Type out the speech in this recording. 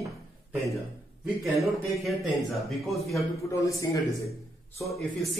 Tenza. We cannot take here tenza because we have to put only single digit. So if you see